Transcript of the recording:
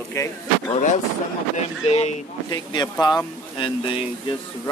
Okay? Or else some of them, they take their palm and they just